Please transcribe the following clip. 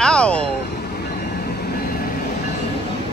Owl.